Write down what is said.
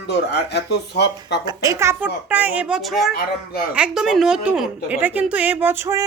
সুন্দর আর এত সফট কাপড়টা। এই কাপড়টা এবছর একদমই নতুন, এটা কিন্তু এবছরে।